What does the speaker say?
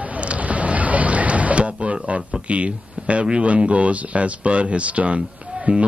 Pauper or fakir, everyone goes as per his turn. No.